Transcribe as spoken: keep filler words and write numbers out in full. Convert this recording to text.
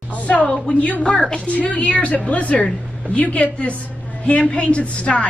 So when you work two years at Blizzard, you get this hand-painted stein.